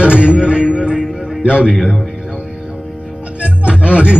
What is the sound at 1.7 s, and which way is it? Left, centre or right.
Speech, centre.